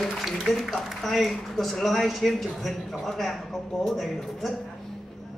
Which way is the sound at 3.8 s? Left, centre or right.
Centre.